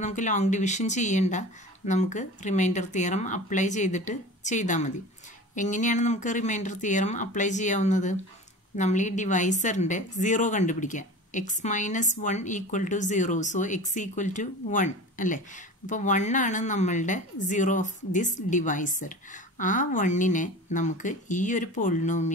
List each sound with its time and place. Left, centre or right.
0.0 s a woman's voice: centre